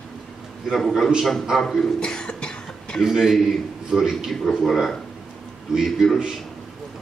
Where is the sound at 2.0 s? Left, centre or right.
Centre.